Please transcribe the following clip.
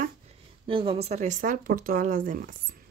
Nos vamos a rezar por todas las demás.